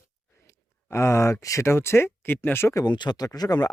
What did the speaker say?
সেটা হচ্ছে কীটনাশক এবং ছত্রাকনাশক। আমরা